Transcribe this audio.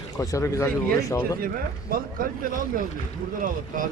Koçarı güzel bir vuruş aldı. Balık kaliteli almayalım diyoruz. Buradan alalım.